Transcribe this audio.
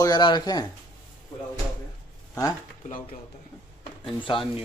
वगैरह रखे हैं? पुलाव क्या होता है? हैं? पुलाव क्या होता है? इंसान नहीं।